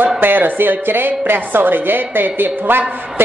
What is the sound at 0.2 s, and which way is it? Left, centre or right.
A woman's voice, right.